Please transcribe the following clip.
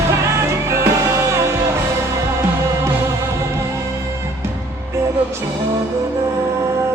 내 걱정은.